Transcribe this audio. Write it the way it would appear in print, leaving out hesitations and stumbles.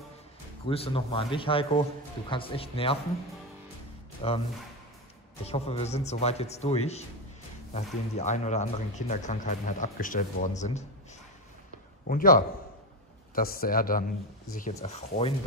Grüße nochmal an dich, Heiko. Du kannst echt nerven. Ich hoffe, wir sind soweit jetzt durch, nachdem die ein oder anderen Kinderkrankheiten halt abgestellt worden sind. Und ja, dass er dann sich jetzt erfreuen